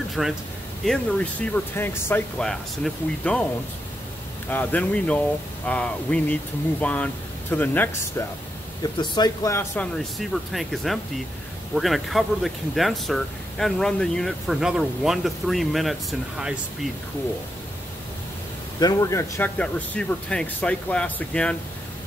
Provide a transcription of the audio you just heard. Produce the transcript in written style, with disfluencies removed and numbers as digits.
Refrigerant in the receiver tank sight glass. And if we don't, then we know we need to move on to the next step. If the sight glass on the receiver tank is empty, we're going to cover the condenser and run the unit for another 1 to 3 minutes in high-speed cool. Then we're going to check that receiver tank sight glass again.